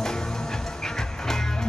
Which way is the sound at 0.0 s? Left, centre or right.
Centre.